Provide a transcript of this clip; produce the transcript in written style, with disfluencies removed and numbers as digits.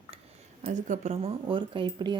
அதுக்கப்புறமா ஒரு கைப்பிடி.